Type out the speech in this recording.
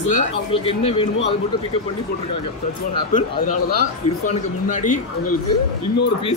அவங்களுக்கு என்ன வேணுமோ அதை மட்டும் பிக்கப் பண்ணி போட்டிருக்காங்க. That's what happened. அதனால தான் இர்ஃபானுக்கு முன்னாடி உங்களுக்கு இன்னொரு பீஸ்.